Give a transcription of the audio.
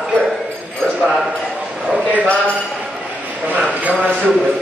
Quick. Where's Bob? Okay, Bob. Come on, come on, super.